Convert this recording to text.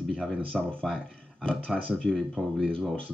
be having a summer fight, and Tyson Fury probably as well. So